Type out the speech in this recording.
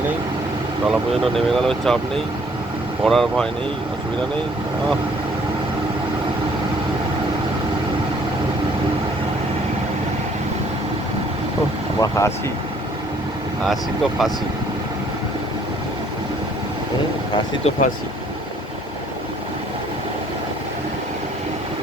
নেই, তলা পর্যন্ত নেমে গেল, চাপ নেই, পড়ার ভয় নেই, অসুবিধা নেই। আহ। আমার হাসি, হাসি তো ফাঁসি। হাসি তো ফাঁসি।